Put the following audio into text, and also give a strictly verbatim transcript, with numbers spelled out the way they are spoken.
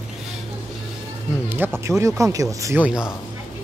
うん、やっぱ恐竜関係は強いな。